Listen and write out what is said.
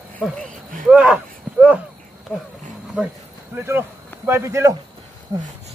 भाई ले चलो भाई, पीछे लो।